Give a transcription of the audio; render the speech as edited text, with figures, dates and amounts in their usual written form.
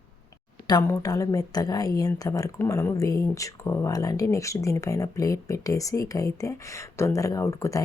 టమోటాలు మెత్తగా అయ్యేంత వరకు మనము వేయించుకోవాలండి. నెక్స్ట్ దీనిపైన ప్లేట్ పెట్టేసి ఇక అయితే తొందరగా ఉడుకుతాయి.